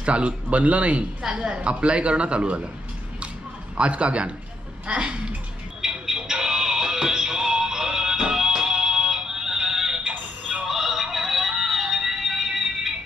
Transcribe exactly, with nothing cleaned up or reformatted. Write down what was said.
चालू बनलं नाही, चालू झालं. अप्लाय करणं चालू झालं. आज का ज्ञान.